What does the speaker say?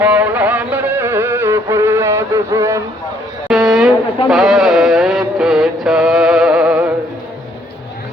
মাওলা মেরে ফরিয়াদ শুন। পাইতে চাই।